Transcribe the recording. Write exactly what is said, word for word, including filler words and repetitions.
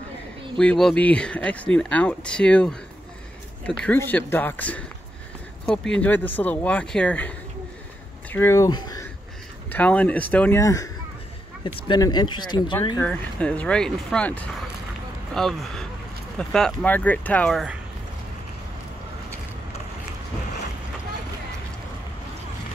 We will be exiting out to the cruise ship docks. Hope you enjoyed this little walk here through Tallinn, Estonia. It's been an interesting journey that is right in front of the Fat Margaret Tower.